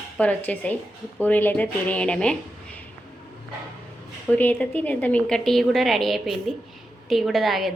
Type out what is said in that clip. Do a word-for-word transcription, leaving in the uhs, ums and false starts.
Super వచ్చేసాయి. పూరీలు అయితే తినేయడమే. పూరి అయితే తినేద్దాం. ఇంకా టీ కూడా రెడీ అయిపోయింది, టీ కూడా తాగేద్దాం.